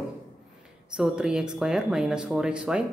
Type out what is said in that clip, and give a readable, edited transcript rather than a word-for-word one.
So 3x square minus 4xy.